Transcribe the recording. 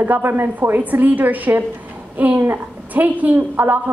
The government for its leadership in taking a lot of